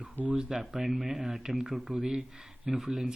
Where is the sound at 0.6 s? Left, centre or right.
Centre.